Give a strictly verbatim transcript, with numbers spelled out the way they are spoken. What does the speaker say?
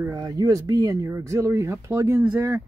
Your, uh, U S B and your auxiliary plugins there.